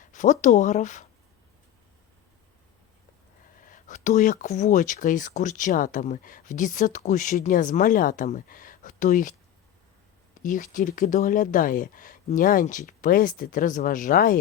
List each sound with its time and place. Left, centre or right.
0.0 s speech: left
3.7 s speech: left
10.4 s speech: left